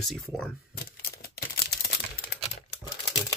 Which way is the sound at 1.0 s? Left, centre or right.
Left.